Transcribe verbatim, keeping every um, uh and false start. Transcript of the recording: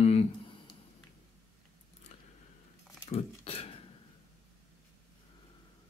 But.